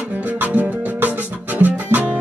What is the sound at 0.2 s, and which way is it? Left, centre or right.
Music, right.